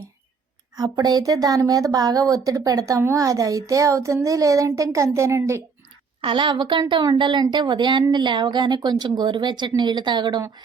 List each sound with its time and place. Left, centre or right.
0.8 s a child's voice: right
6.5 s speech: right